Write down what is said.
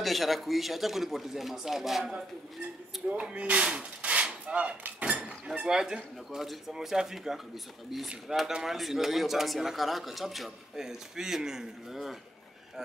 Biashara kuisha, acha kunipotezea masaa bana. Ndio mimi. Ah. Inakuaje? Inakuaje? Sema ushafika? Kabisa kabisa. Rada mali. Si ndio hiyo basi, haraka haraka chap chap. Eh, HP nini? Eh.